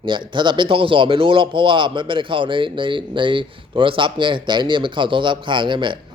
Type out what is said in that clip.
เนี่ยถ้าเป็นธกสไม่รู้หรอกเพราะว่ามันไม่ได้เข้าในโทรศัพท์ไงแต่อันเนี่ยมันเข้าโทรศัพท์ข้างไงแม่